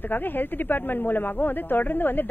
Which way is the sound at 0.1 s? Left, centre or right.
Left.